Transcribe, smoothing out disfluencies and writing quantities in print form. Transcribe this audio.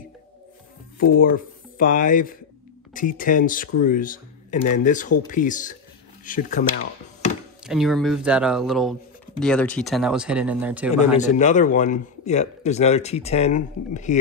4, 5 T10 screws, and then this whole piece should come out. And you removed that the other T10 that was hidden in there too. And then there's another one. Yep, there's another T10 here.